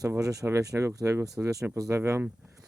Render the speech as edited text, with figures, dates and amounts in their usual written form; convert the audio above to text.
Towarzysza Leśnego, którego serdecznie pozdrawiam.